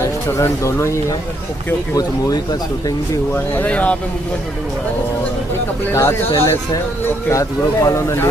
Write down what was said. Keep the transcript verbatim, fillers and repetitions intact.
Restaurant दोनों ही है। Okay okay. कुछ मूवी का शूटिंग भी हुआ है। अच्छा, यहाँ पे मूवी का शूटिंग हुआ है। और ताज पैलेस है, ताज ग्रुप वालों ने।